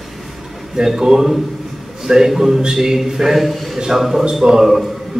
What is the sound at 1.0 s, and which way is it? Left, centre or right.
A man's voice, centre.